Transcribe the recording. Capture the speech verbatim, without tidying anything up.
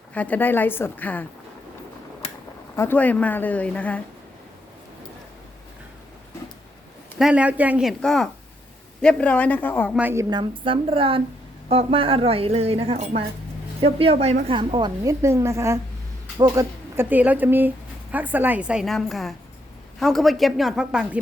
ค่ะจะได้ไลฟ์สดค่ะ เอาถ้วยมาเลยนะคะ และแล้วแกงเห็ดก็ เรียบร้อยนะคะ ออกมาอิ่มหนำสำราญออกมาอร่อยเลยนะคะ ออกมาเปรี้ยวๆใบมะขามอ่อนนิดนึงนะคะ ปกติเราจะมีผักสไลด์ใส่น้ำค่ะ เราก็ไปเก็บยอดผักปังที่